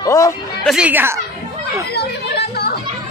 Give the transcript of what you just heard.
Oh, tasiga.